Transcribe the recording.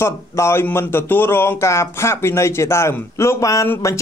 សុទ្ធដោយមិនទទួលរងការផាកពិន័យជាដើម។ លោកបានបញ្